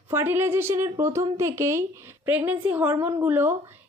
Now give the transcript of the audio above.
ফার্টিলাইজেশনের প্রথম থেকেই প্রেগনেন্সি হরমোনগুলো।